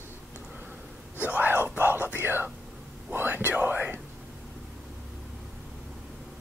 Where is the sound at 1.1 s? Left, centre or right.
Right.